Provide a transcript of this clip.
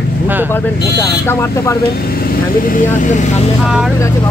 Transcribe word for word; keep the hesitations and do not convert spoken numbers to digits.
ঘুরতে পারবেন, বসে আড্ডা মারতে পারবেন, ফ্যামিলি নিয়ে আসবেন। সামনে একটা মন্দির আছে।